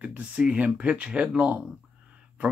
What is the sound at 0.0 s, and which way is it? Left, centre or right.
Speech, centre.